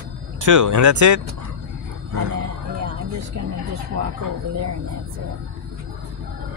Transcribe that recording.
Two, and that's it? And then, yeah, I'm just gonna just walk over there and that's it.